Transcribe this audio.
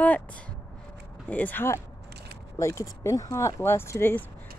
It is hot. Like, it's been hot the last 2 days.